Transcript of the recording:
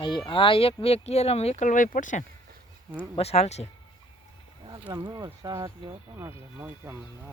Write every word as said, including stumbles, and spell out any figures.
આ એક બે કિયારામાં એકલવાઈ પડશે ને, બસ હાલશે. એટલે હું સાહત ગયો હતો ને એટલે મોઈકામાં.